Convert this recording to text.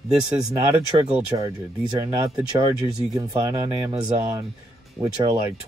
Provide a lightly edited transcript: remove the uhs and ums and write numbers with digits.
This is not a trickle charger. These are not the chargers you can find on Amazon, which are like